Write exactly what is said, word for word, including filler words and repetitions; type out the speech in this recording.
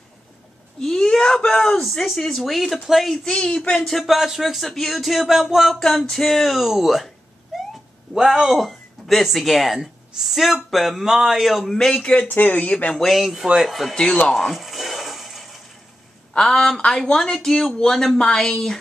Yo, bros, this is We to Play the Bento Brushworks of YouTube, and welcome to, well, this again. Super Mario Maker two. You've been waiting for it for too long. Um, I want to do one of my